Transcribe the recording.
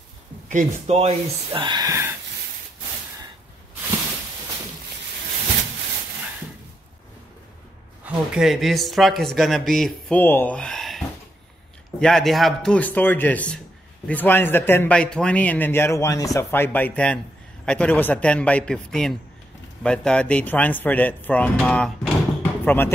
Kids' toys. Okay, this truck is gonna be full. Yeah, they have two storages. This one is the 10 by 20 and then the other one is a 5 by 10. I thought it was a 10 by 15, but they transferred it from a